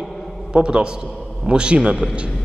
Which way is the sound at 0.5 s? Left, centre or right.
Centre.